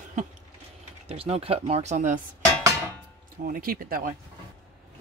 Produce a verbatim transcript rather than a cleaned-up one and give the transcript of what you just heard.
There's no cut marks on this. I want to keep it that way.